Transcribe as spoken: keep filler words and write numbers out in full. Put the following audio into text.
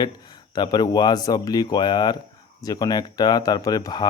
তারপরে ওয়াজ oblique war, যে কোনো একটা, তারপরে।